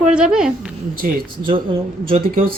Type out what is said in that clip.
করে যাবে? জি, যদি কেউ।